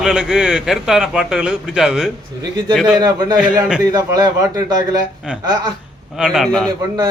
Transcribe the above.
பிள்ளைகளுக்கு கருத்தான பாட்டுகள் பிடிச்சாது. சுருக்கி சொன்னா பெண்ண கல்யாணத்துக்கு தான் பழைய பாட்டு டாக்கல. வேண்டாம். பொண்ணை.